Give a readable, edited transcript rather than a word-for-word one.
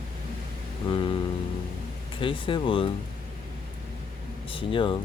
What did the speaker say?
K7 신형.